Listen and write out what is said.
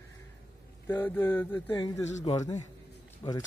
The thing, this is גארנישט, but it's.